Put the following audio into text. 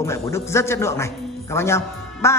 Công nghệ của Đức rất chất lượng này các bác nhá.